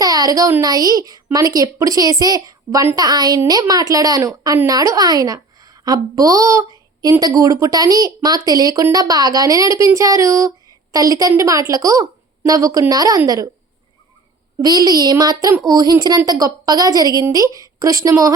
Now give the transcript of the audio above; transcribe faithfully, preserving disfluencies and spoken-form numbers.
తయారుగా ఉన్నాయి. మనకి ఎప్పుడు చేసే వంట ఆయన్నే మాట్లాడాను అన్నాడు ఆయన. అబ్బో, ఇంత గూడుపుటాని మాకు తెలియకుండా బాగానే నడిపించారు. తల్లిదండ్రి మాటలకు నవ్వుకున్నారు అందరూ. వీళ్ళు ఏమాత్రం ఊహించినంత గొప్పగా జరిగింది కృష్ణమోహన్.